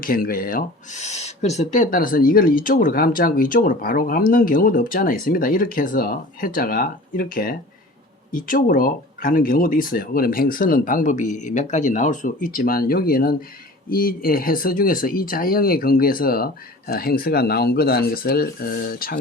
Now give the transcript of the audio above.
한 거예요. 그래서 때에 따라서는 이걸 이쪽으로 감지 않고 이쪽으로 바로 감는 경우도 없지 않아 있습니다. 이렇게 해서 해자가 이렇게 이쪽으로 가는 경우도 있어요. 그럼 행서는 방법이 몇 가지 나올 수 있지만 여기에는 이 해서 중에서 이 자형에 근거해서 행서가 나온 거다는 것을.